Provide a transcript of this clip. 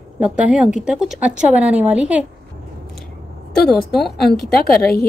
लगता है अंकिता कुछ अच्छा बनाने वाली है। तो दोस्तों अंकिता कर रही है।